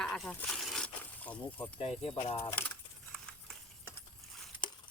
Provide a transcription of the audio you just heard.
ค่ะ ขอมุกขอบใจเทพดา